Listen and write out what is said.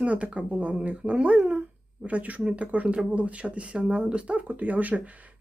Ціна така була в них нормальна. Вважаючи, що мені також не треба було витрачатися на доставку, то я вже